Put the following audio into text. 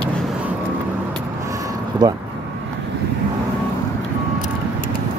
Hold on.